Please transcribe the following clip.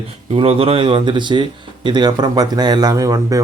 இவ்வளோ தூரம் இது வந்துடுச்சு. இதுக்கப்புறம் பார்த்தீங்கன்னா எல்லாமே ஒன் பை.